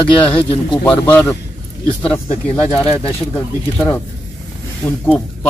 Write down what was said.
गया है, जिनको बार बार इस तरफ धकेला जा रहा है दहशतगर्दी की तरफ, उनको।